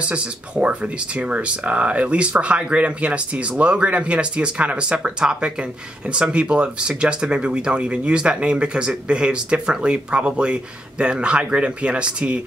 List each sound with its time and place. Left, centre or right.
0.0 s speech: right